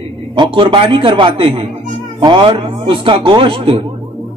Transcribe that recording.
और कुर्बानी करवाते हैं और उसका गोश्त।